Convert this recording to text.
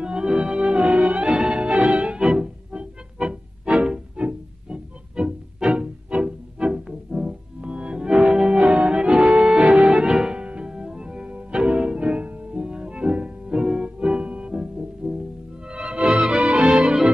(no speech)